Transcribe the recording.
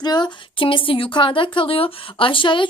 Kimisi yukarıda kalıyor. Aşağıya